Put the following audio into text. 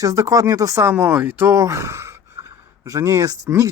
Jest dokładnie to samo i tu, że nie jest nigdzie.